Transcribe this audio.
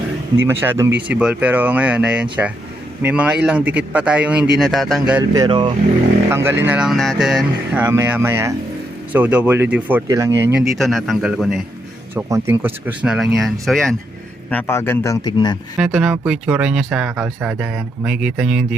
Hindi masyadong visible, pero ngayon ayan siya. May mga ilang dikit pa tayong hindi natatanggal, pero tanggalin na lang natin maya maya. So WD-40 lang yan. Yung dito natanggal ko na eh. So konting kuskus na lang yan. So yan, napakagandang tignan. Ito na po itsura niya sa kalsada. Yan, kung makikita nyo yung